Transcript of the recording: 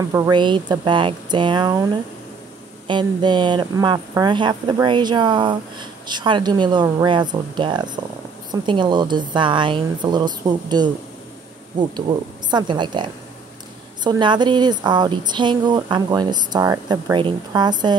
Braid the back down, and then my front half of the braids, y'all, try to do me a little razzle dazzle, something, a little designs, a little swoop doop, whoop the whoop, something like that. So now that it is all detangled, I'm going to start the braiding process.